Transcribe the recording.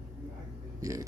Yeah.